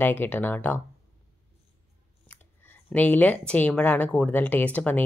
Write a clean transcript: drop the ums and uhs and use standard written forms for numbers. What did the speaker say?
കിട്ടണം കേട്ടോ. നെയ്യിൽ ചെയ്യുമ്പോഴാണ് കൂടുതൽ ടേസ്റ്റ്. അപ്പം.